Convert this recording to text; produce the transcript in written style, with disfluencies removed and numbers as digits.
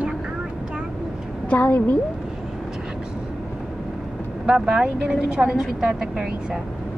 Jollibee? Baba, you gonna do challenge with Tata Clarissa.